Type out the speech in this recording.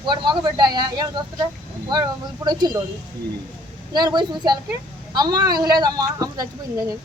వాడు మగ బిడ్డ ఏం చూస్తుంటే వాడు ఇప్పుడు వచ్చిండు వాడు. నేను పోయి చూసేళ్ళకి అమ్మ ఏం లేదమ్మా, అమ్మ చచ్చిపోయిందని.